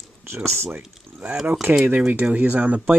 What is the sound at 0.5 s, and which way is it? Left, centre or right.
Speech, right.